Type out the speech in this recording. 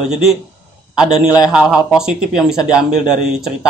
Jadi ada nilai hal-hal positif yang bisa diambil dari cerita.